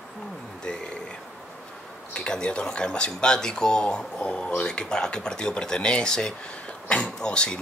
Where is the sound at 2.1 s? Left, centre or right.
Left.